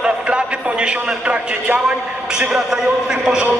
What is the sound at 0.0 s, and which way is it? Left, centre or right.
A man's voice, centre.